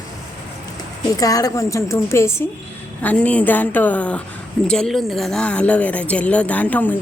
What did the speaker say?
ఈ కాడ కొంచెం తుంపేసి అన్నీ దాంట్లో జల్లు ఉంది కదా, అలోవెరా జెల్లు దాంట్లో.